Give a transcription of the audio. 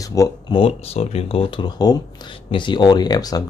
Work mode. So if you go to the home, you can see all the apps are